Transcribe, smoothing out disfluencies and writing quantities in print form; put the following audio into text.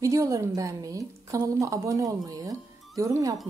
Videolarımı beğenmeyi, kanalıma abone olmayı, yorum yapmayı